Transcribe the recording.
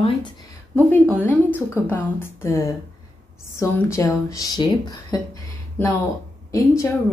Right, moving on, let me talk about the Somgel ship. Now, Angel